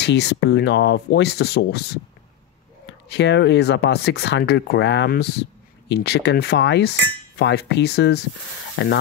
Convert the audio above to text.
Teaspoon of oyster sauce. Here is about 600 grams in chicken thighs, 5 pieces. And now